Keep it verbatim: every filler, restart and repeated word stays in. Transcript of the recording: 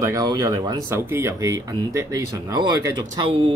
大家好，又嚟玩手機遊戲 Undead Nation。好，我哋繼續抽。